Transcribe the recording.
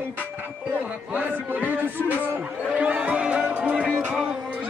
Tá porra, quase morri de susto. Eu bonito.